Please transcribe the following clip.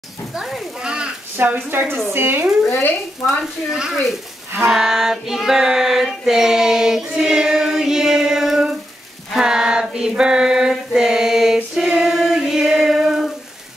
Shall we start to sing? Ready? 1, 2, 3. Happy birthday to you. Happy birthday to you.